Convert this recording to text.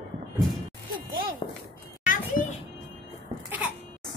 Hey, dang.